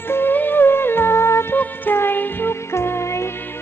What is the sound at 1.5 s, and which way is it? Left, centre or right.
Music, left.